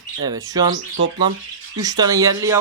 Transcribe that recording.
Evet, şu an toplam 3 tane yerli yavru.